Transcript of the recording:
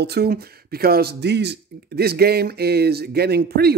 2, because this game is getting pretty